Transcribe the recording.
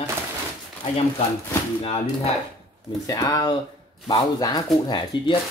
Anh em cần thì là liên hệ, mình sẽ báo giá cụ thể chi tiết.